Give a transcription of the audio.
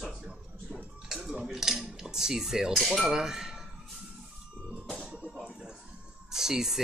小せえ男だな。小せ